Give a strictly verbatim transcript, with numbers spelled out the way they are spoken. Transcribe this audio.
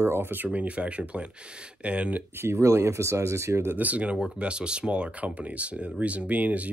Office or manufacturing plant. And he really emphasizes here that this is gonna work best with smaller companies. And the reason being is you